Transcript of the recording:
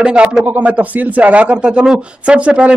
आप लोगों को मैं तफसील से आगाह करता चलूं। सबसे पहले।